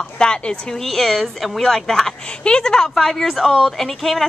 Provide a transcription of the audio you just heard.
That is who he is, and we like that. He's about 5 years old, and he came in as